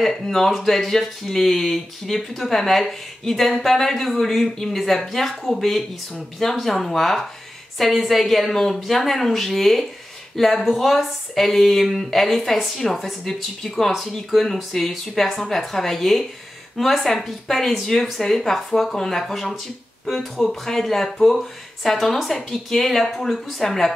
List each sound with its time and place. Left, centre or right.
0.0 s speech: centre